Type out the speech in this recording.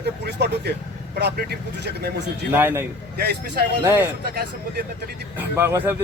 ते पोलीस पाठवते, पण आपली टीम पोचू शकत नाही महसूलची. नाही नाही. त्या SP साहेबांचा नाही. महसूलचा काय संबंध येत नाही तरी ती बाबासाहेब.